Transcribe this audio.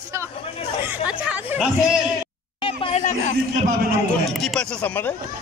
আচ্ছা। রাসেল জিতলে পাবে না। কি পাইছিস আমারে?